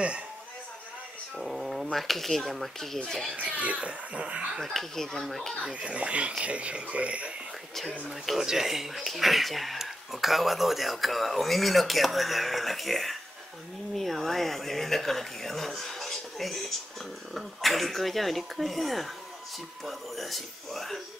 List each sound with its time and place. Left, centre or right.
1.4 s cat: centre
1.9 s speech: centre
3.3 s speech: right
4.6 s speech: centre
5.7 s speech: right
8.3 s speech: centre